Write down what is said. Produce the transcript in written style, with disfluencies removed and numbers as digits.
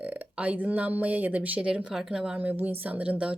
Aydınlanmaya ya da bir şeylerin farkına varmaya bu insanların daha